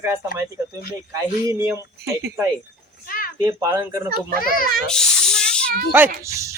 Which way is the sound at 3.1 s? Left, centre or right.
Left.